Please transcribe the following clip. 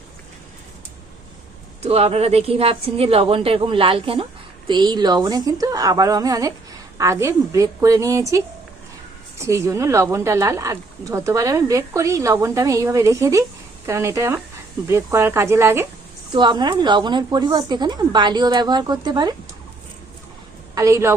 তো আপনারা দেখেই ভাবছেন যে লবণটা এরকম লাল কেন। তো এই লবণে কিন্তু আবারও আমি অনেক আগে ব্রেক করে নিয়েছি, সেই জন্য লবণটা লাল। আর যতবার আমি ব্রেক করি লবণটা আমি এইভাবে রেখে দিই, কারণ এটা আমার ব্রেক করার কাজে লাগে। তো আপনারা লবণের পরিবর্তে এখানে বালিও ব্যবহার করতে পারেন। আর এই লবণ